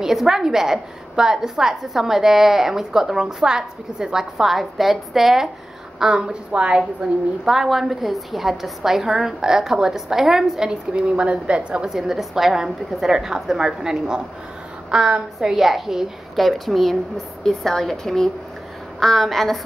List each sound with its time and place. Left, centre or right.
0.0 s a woman's voice: centre
10.7 s a woman's voice: centre
11.9 s a woman's voice: centre